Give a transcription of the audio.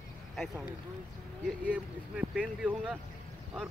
ऐसा होगा। ये इसमें पेन भी होगा। और।